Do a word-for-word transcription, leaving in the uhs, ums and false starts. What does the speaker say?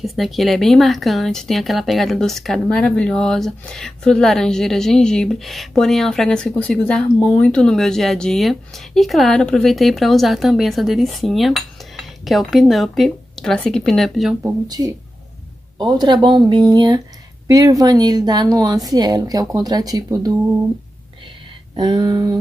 Esse daqui ele é bem marcante, tem aquela pegada adocicada maravilhosa, fruta laranjeira, gengibre, porém é uma fragrância que eu consigo usar muito no meu dia a dia. E claro, aproveitei para usar também essa delicinha, que é o Pin-Up, Classic Pin-Up de Jean Paul Gaultier. Outra bombinha, Pure Vanille da Nuance Yellow, que é o contratipo do... Hum,